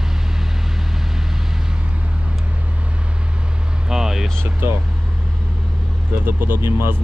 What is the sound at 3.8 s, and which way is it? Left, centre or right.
Vehicle, centre.